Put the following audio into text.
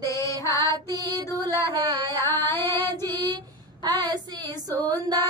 देहाती दुल्हे आए जी, ऐसी सुंदर।